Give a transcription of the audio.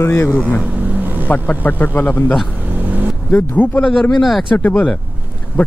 है ग्रुप में, पट पट पट पट वाला बंदा। जो धूप वाला गर्मी ना एक्सेप्टेबल है, बट।